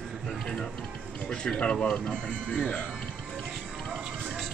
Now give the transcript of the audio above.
If they do nothing. Which we've had a lot of nothing too. Yeah.